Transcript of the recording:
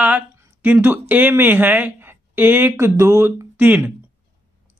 किंतु ए में है 1 2 3।